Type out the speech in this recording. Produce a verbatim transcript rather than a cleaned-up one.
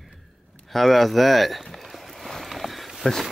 How about that? Let's